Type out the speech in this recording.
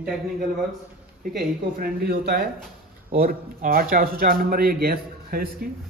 Technical works, ठीक है, eco friendly होता है। और R404 number ये गैस है इसकी।